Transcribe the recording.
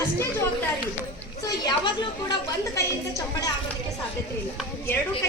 ಅಷ್ಟೇ ಜವಾಬ್ದಾರಿ ಇದೆ. ಸೊ ಯಾವಾಗಲೂ ಕೂಡ ಒಂದು ಕೈಯಿಂದ ಚಪ್ಪಾಳೆ ಆಗೋದಕ್ಕೆ ಸಾಧ್ಯತೆ ಇಲ್ಲ, ಎರಡು ಕೈ.